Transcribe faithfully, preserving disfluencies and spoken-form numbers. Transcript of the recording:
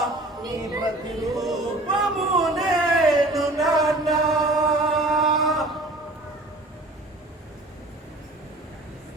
నీ ప్రతిరూపము నేను నాన్నా.